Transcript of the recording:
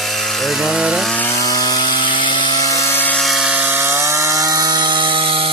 Mana.